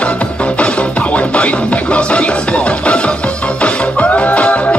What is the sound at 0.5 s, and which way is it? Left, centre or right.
Music, left.